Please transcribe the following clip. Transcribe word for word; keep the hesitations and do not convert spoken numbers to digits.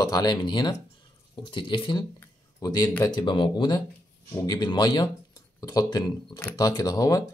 عليها من هنا وبتتقفل، وديت بقى تبقى موجودة، وتجيب المية وتحط وتحطها كده اهوت.